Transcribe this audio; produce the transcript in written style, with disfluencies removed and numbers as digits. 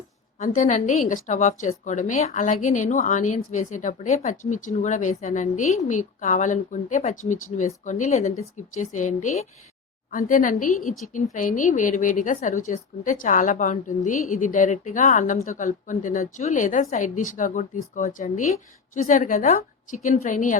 అంతేనండి, ఇంకా stove off చేసుకోవడమే. అలాగే నేను ఆనియన్స్ వేసేటప్పుడే పచ్చిమిర్చిని కూడా వేసానండి. మీకు కావాలనుకుంటే పచ్చిమిర్చిని వేసుకోండి, లేదంటే స్కిప్ చేసేయండి. అంతేనండి, ఈ చికెన్ ఫ్రైని వేడివేడిగా సర్వ్ చేసుకుంటే చాలా బాగుంటుంది. ఇది డైరెక్ట్గా అన్నంతో కలుపుకొని తినొచ్చు, లేదా సైడ్ డిష్గా కూడా తీసుకోవచ్చండి. చూసారు కదా చికెన్ ఫ్రైని.